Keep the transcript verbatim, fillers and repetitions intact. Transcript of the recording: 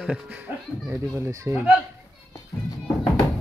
এটি বলে সেই।